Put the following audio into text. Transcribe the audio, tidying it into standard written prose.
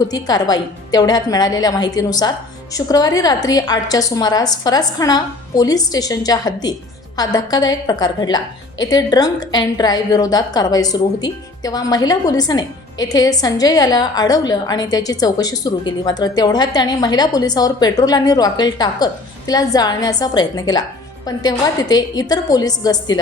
होती कारवाई. तेवढ्यात मिळालेल्या माहितीनुसार शुक्रवारी रात्री 8च्या सुमारास फरासखाना पोलीस स्टेशनच्या हद्दीत हा धक्कादायक प्रकार घडला. येथे drunk and drive विरोधात कारवाई सुरू होती, तेव्हा महिला पोलिसाने येथे संजय याला अडवलं आणि त्याची चौकशी सुरू केली. मात्र तेवढ्यात त्याने महिला पोलिसावर पेट्रोल आणि रॉकेल टाकत तिला जाळण्याचा प्रयत्न केला, पण तेव्हा तिथे इतर पोलीस गस्तीला.